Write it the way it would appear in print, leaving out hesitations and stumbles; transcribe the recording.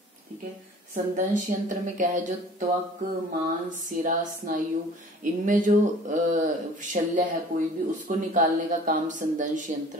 ठीक है, संदंश यंत्र में क्या है, जो त्वक, मांस, सिरा, स्नायु, इनमें जो शल्य है कोई भी, उसको निकालने का काम संदंश यंत्र।